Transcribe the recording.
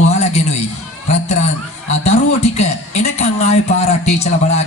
ඔයාලගෙනුයි රත්තරන් දරුවෝ ටික එනකන් ආයේ පාරක් ටීචර්ලා බලා.